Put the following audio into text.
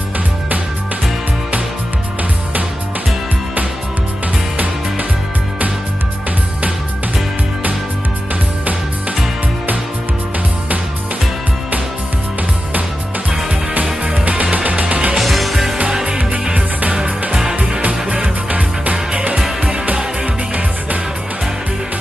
Everybody needs somebody to love. Everybody needs somebody.